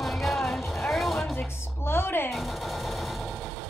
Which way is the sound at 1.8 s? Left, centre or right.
Left.